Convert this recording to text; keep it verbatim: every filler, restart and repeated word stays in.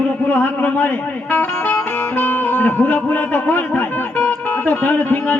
પૂરો પૂરો હાકલો મારે અને પૂરા પૂરા તો કોણ થાય? આ તો ત્રણ થીંગા.